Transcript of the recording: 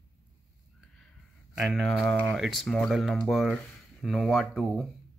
And its model number Nova 2.